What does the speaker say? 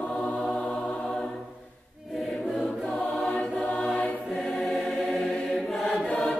They will guard thy fame and